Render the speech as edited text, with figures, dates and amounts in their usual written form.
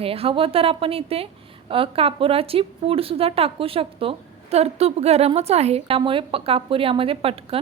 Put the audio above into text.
हवं तर आपण इथे कापुराची पूडसुद्धा टाकू शकतो. तर तूप गरमच आहे, त्यामुळे कापूर यामध्ये पटकन.